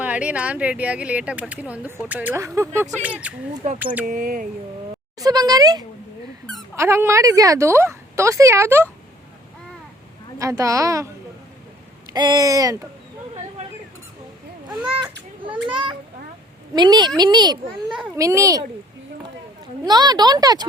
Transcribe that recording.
ಮಾಡಿ ನಾನು ರೆಡಿಯಾಗಿ ಲೇಟಾಗಿ ಬರ್ತೀನಿ, ಒಂದು ಫೋಟೋ ಇಲ್ಲ. ಊಟ ಕಡೆ ಅಯ್ಯೋ. ಸೊ ಬಂಗಾರಿ, ಅದು ಹಂಗೆ ಮಾಡಿದ್ಯಾ? ಅದು ತೋರಿಸಿ, ಯಾವುದು ಅದಾ? ಏ ಅಂತ. Minnie, Minnie, Minnie, no, don't touch.